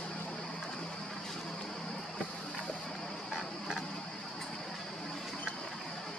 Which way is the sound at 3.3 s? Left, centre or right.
Centre.